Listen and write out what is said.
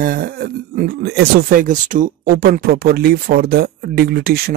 esophagus to open properly for the deglutition.